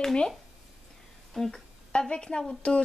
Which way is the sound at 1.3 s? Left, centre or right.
Centre.